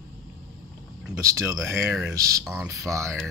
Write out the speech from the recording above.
But still, the hair is on fire.